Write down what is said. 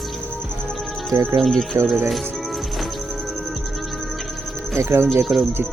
তো এক রাউন্ড জিততে হবে গাইস, এক রাউন্ড যে করে হোক জিততে।